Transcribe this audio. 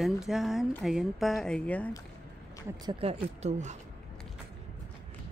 Ayan dyan, ayan pa, ayan. At saka ito.